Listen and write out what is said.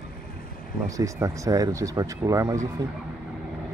Não sei se táxi aéreo, não sei se particular, mas enfim.